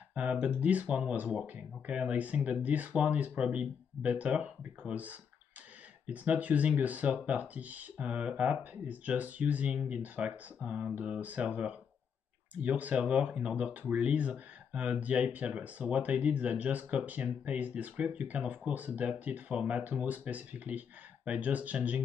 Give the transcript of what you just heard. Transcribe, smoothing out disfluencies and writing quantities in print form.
But this one was working, okay? And I think that this one is probably better because it's not using a third-party app. It's just using, in fact, the server, your server, in order to release the IP address. So what I did is I just copy and paste the script. You can, of course, adapt it for Matomo specifically by just changing